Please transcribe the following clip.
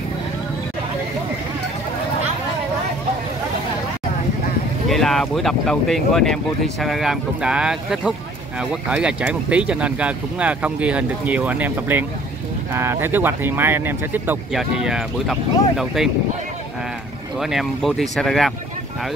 Vậy là buổi tập đầu tiên của anh em Bodhisararam cũng đã kết thúc. Quốc Khởi ra trễ một tí cho nên cũng không ghi hình được nhiều anh em tập luyện. Theo kế hoạch thì mai anh em sẽ tiếp tục. Giờ thì buổi tập đầu tiên của anh em Bodhisararam ở.